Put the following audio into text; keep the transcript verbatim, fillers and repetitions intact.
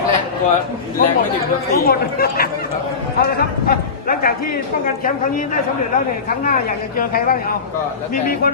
กลัวแรงไม่ถึงยกสี่ หมด เอาละครับอ่ะหลังจากที่ป้องกันแชมป์ครั้งนี้ได้สำเร็จแล้วเนี่ยครั้งหน้าอยากจะเจอใครบ้างเนี่ยเอา ก็แล้วแต่ มีมีคน